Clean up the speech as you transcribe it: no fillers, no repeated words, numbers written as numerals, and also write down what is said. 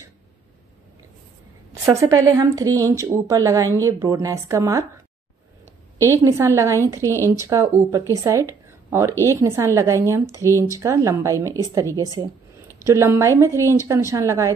सबसे पहले हम 3 इंच ऊपर लगाएंगे ब्रॉडनेस का मार्क। एक निशान लगाएंगे 3 इंच का ऊपर की साइड और एक निशान लगाएंगे हम 3 इंच का लंबाई में। इस तरीके से जो लंबाई में 3 इंच का निशान लगाए।